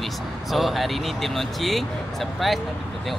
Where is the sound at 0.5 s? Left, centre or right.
Centre.